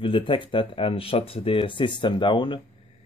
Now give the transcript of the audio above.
Will detect that and shut the system down.